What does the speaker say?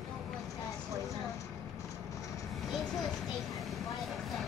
Don't want that poison. Into it's daytime. Why? Okay.